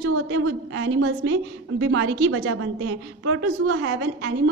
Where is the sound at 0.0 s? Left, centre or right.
Right.